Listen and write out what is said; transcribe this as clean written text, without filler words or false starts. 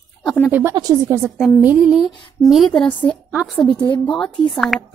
अपना पेपर अच्छे से कर सकते हैं। मेरी तरफ से आप सभी के लिए बहुत ही सारा।